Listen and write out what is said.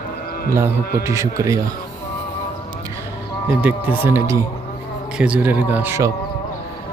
লাখো কোটি শুকরিয়া। দেখতেছেন এটি খেজুরের গাছ সব।